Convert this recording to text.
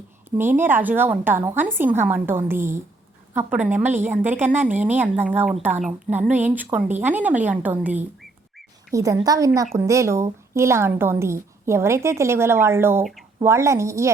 నేనే రాజుగా ఉంటాను అని సింహం అంటోంది. అప్పుడు నెమలి అందరికన్నా నేనే అందంగా ఉంటాను, నన్ను ఎంచుకోండి అని నెమలి అంటోంది. ఇదంతా విన్న కుందేలు ఇలా అంటోంది, ఎవరైతే తెలియగల వాళ్ళో వాళ్ళని ఈ